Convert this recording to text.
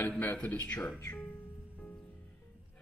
Methodist Church.